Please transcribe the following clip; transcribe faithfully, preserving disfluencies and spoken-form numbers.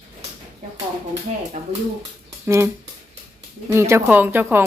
เจ้าของของแท้กับบุยู นี่ นี่เจ้าของเจ้าของ.